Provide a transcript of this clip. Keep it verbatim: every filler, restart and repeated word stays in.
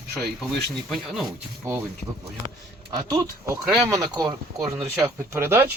Що і повишений, пон- ну, типу, половинки, ви поняли. А тут окремо на ко- кожен рычаг під передачі.